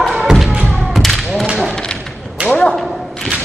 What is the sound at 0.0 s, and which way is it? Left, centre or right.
Thump, centre.